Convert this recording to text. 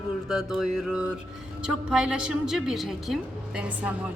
Burada doyurur. Çok paylaşımcı bir hekim Denizhan Hoca.